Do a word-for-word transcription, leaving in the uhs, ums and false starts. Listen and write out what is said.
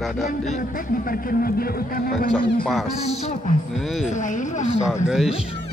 Berada di Ranca Upas. Nih, besar guys.